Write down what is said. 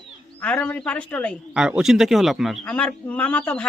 আর আমার পারস্টলাই। আর অচিন্তা কি হলো আপনার? আমার মামা তো।